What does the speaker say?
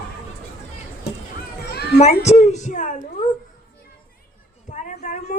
మంచి విషయాలు పరధర్మం.